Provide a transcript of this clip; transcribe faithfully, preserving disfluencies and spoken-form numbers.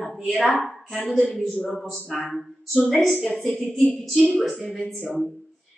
Pera, che hanno delle misure un po' strane. Sono degli scherzetti tipici di queste invenzioni.